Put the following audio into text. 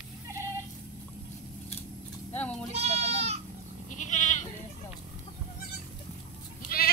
Kaya manguli sila tanan. Muli na sila.